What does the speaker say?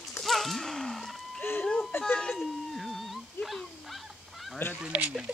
Ahora tenemos.